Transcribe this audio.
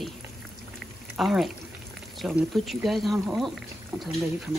All right, so I'm gonna put you guys on hold until I'm ready for my